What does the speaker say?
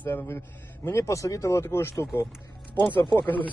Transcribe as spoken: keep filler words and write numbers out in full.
Мені посовітували таку штуку. Спонсор показу.